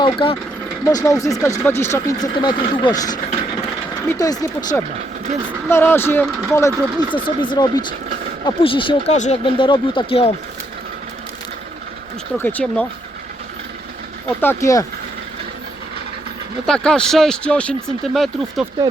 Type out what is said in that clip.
Kawałka można uzyskać 25 cm długości. Mi to jest niepotrzebne, więc na razie wolę drobnicę sobie zrobić, a później się okaże, jak będę robił takie o, już trochę ciemno, o takie, no taka 6-8 cm, to wtedy.